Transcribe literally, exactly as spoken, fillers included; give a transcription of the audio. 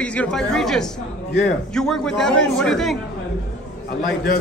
He's gonna fight Regis. Yeah. You work with Devin. What do you think? I like Devin.